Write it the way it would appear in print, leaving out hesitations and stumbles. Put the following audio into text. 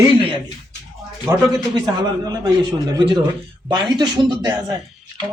এই লই আগে ঘটকে তো কইছে হালার গলে মাইয়া সুন্দর, বুঝছো তো? বাড়ি তো সুন্দর দেখা যায়।